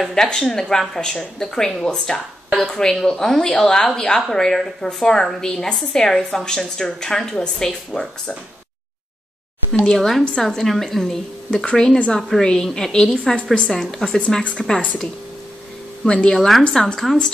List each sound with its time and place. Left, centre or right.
0.1 s speech: centre
9.7 s speech: centre
11.6 s speech: centre
12.2 s a woman's voice: centre
12.4 s speech: centre
16.1 s a woman's voice: left
16.3 s a woman's voice: centre